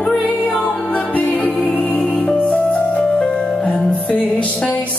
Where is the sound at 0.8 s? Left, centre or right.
Left.